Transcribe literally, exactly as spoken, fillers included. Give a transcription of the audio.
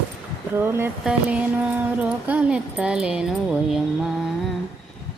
రోలెత్తలేను రోకలెత్తలేను ఓయమ్మ.